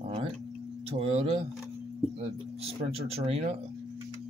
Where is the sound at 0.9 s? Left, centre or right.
Right.